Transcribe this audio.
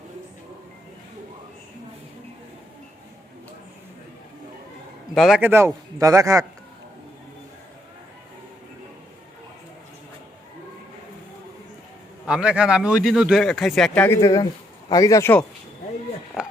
দাদাকে দাও, দাদা খাক। আমরা খান, আমি ওই দিনও খাইছি একটা। আগে দেন, আগে যাসো।